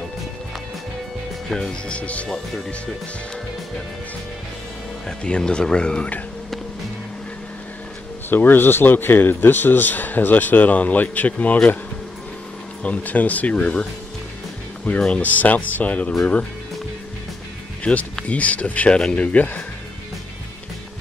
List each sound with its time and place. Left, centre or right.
1.5 s speech: centre
1.9 s speech: left
5.0 s speech: centre
8.3 s a man's voice: left
12.8 s speech: left
14.9 s speech: left
17.9 s speech: centre
18.3 s speech: left
18.9 s speech: centre
19.2 s a man's voice: left